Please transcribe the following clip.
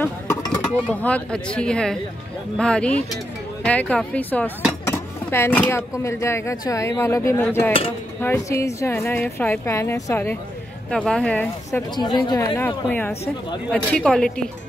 वो बहुत अच्छी है, भारी है काफ़ी। सॉस पैन भी आपको मिल जाएगा, चाय वाला भी मिल जाएगा, हर चीज़ जो है ना, ये फ्राई पैन है, सारे तवा है, सब चीज़ें जो है ना आपको यहाँ से अच्छी क्वालिटी।